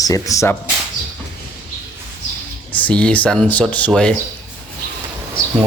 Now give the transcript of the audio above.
เสร็จสรรพ สีสันสดสวย ง